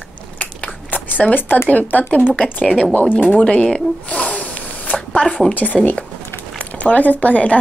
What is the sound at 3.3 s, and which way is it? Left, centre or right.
Speech, left.